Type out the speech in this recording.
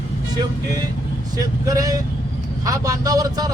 शेवटी शेतकरी हा बांधावरचा.